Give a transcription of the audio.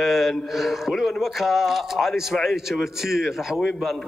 Weliba nimankaa Cali Ismaaciil Jabartiye Raxweyn baan.